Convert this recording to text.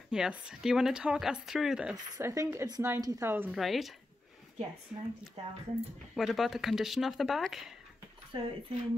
Yes. Do you want to talk us through this? I think it's 90,000, right? Yes, 90,000. What about the condition of the bag? So it's in